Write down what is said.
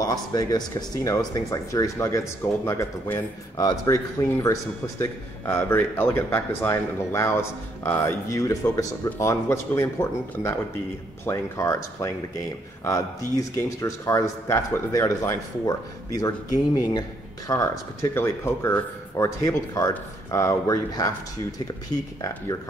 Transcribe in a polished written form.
Las Vegas casinos, things like Jerry's Nuggets, Gold Nugget, the Wynn. It's very clean, very simplistic, very elegant back design, and allows you to focus on what's really important, and that would be playing cards, playing the game. These Gamesterz cards, that's what they are designed for. These are gaming cards, particularly poker or a tabled card, where you have to take a peek at your